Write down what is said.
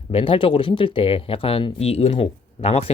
멘탈적으로 힘들 때 약간 이 은호 남학생.